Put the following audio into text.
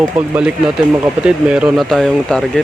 Pagbalik natin mga kapatid, meron na tayong target.